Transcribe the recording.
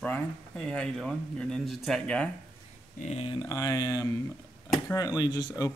Brian. Hey, how you doing? Your NinjaTek guy. And I currently just opened.